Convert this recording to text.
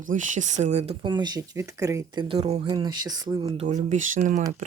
Вищі сили, допоможіть відкрити дороги на щасливу долю. Більше немає.